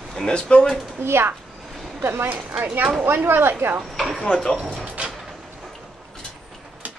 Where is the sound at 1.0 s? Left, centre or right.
Right.